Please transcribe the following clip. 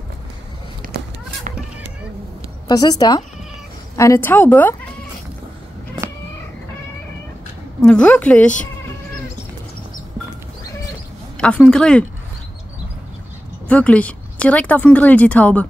Was ist da? Eine Taube? Wirklich? Auf dem Grill. Wirklich. Direkt auf dem Grill die Taube.